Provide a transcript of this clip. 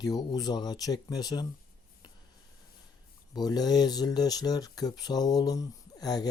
Uzaga çekmesin. Bolýa, eziz ildeşler, köp sag boluň.